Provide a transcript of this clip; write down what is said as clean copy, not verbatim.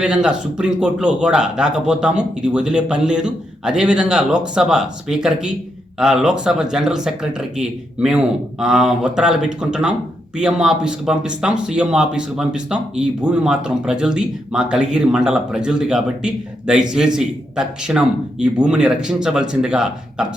అదేవిధంగా సుప్రీంకోర్టులో కూడా దాకపోతాము, ఇది వదిలే పని లేదు. అదేవిధంగా లోక్సభ స్పీకర్కి, లోక్సభ జనరల్ సెక్రటరీకి మేము ఉత్తరాలు పెట్టుకుంటున్నాం. పిఎం ఆఫీస్కి పంపిస్తాం, సీఎం ఆఫీస్కి పంపిస్తాం. ఈ భూమి మాత్రం ప్రజలది, మా కలిగిరి మండల ప్రజలది. కాబట్టి దయచేసి తక్షణం ఈ భూమిని రక్షించవలసిందిగా.